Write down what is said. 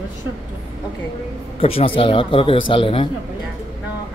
Okay. Koj tsis noj salad, koj yuav salad na.